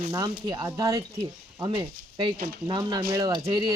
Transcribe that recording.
નામથી આધારિતથી અમે કંઈક નામના મેળવવા જઈ રહ્યા.